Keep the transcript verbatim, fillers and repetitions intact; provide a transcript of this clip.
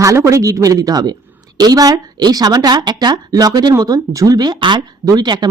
ভালো করে গিট মেরে দিতে হবে। এইবার এই সাবানটা একটা লকেটের মতন ঝুলবে আর দড়িটা একটা।